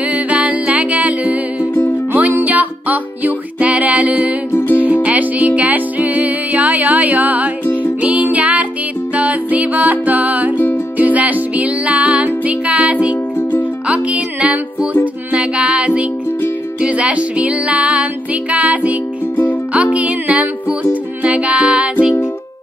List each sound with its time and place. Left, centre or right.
0.1 s music: centre